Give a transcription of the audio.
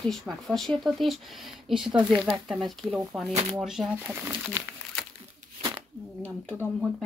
Is, meg fasírtot is, és hát azért vettem egy kiló panírmorzsát, hát nem tudom, hogy.